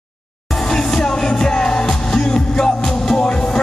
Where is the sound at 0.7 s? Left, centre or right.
Centre.